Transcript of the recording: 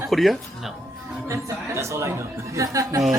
Korea? No. That's all I know.